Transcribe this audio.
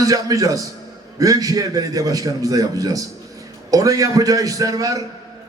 Yapmayacağız. Büyükşehir Belediye Başkanımızla yapacağız. Onun yapacağı işler var.